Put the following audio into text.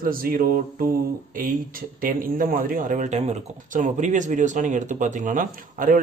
0, 2, 8, 10 இந்த மாதிரி arrival time இருக்கும். ஸோ நம்ம ப்ரீவியஸ் வீடியோஸ்லாம் நீங்கள் எடுத்து பார்த்தீங்கன்னா அரைவல்